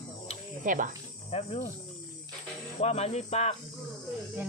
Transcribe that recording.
แซ่บอ่ะ แซ่บอยู่ ว่ามันนี่ปาก